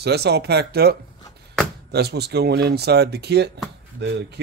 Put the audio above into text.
So that's all packed up. That's what's going inside the kit. The kit.